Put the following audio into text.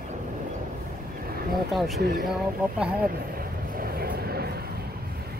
Kao si ôp hên.